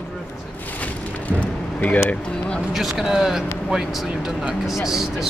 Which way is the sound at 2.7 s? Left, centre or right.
Centre.